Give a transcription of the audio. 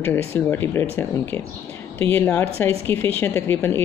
Terrestrial vertebrates हैं उनके। तो ये लार्ज साइज़ की फ़िश हैं, तकरीबन।